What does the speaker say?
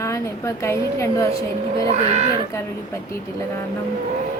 ഞാൻ ഇപ്പോൾ കഴിഞ്ഞിട്ട് 2 വർഷം, എനിക്കിതുവരെ അത് എഴുതിയെടുക്കാൻ വേണ്ടി പറ്റിയിട്ടില്ല. കാരണം